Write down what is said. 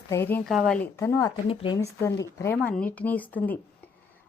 ధైర్యం కావాలి. తను అతన్ని ప్రేమిస్తుంది. ప్రేమ అన్నిటినీ ఇస్తుంది.